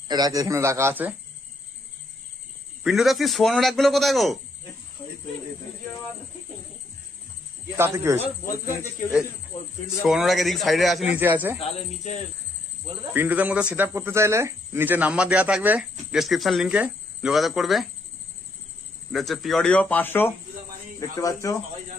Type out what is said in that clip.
Rack এখানে রাখা আছে। পিন্টু দাস, সোয়ানো র্যাকগুলো কোথায় গো? তাতে কি হয়েছে? সোয়ানো র্যাক এদিক সাইডে আছে, নিচে আছে। পিন্টুদের মধ্যে সেট আপ করতে চাইলে নিচে নাম্বার দেওয়া থাকবে, ডেসক্রিপশন লিঙ্কে যোগাযোগ করবে। এটা হচ্ছে পিওডিও 500, দেখতে পাচ্ছ।